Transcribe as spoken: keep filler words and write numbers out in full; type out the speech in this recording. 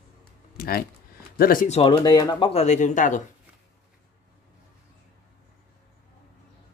Đấy, rất là xịn sò luôn. Đây em đã bóc ra đây cho chúng ta rồi.